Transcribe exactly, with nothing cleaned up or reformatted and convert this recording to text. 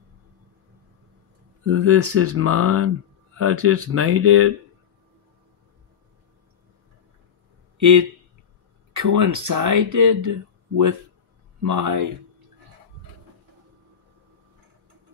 This is mine. I just made it. It coincided with my.